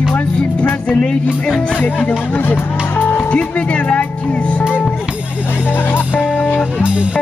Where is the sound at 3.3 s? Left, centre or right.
Left.